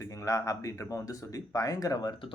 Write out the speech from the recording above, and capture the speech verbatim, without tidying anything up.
இருக்கீங்களா அப்படின்ற மாதிரி வந்து சொல்லி பயங்கர வருத்தத்தோட.